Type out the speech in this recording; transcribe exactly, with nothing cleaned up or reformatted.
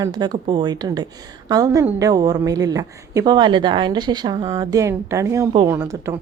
കല്യാണത്തിനൊക്കെ പോയിട്ടുണ്ട്. അതൊന്നും എന്റെ ഓർമ്മയിലില്ല. ഇപ്പോൾ വലുതായതിന്റെ ശേഷം ആദ്യമായിട്ടാണ് ഞാൻ പോണത് കേട്ടോ.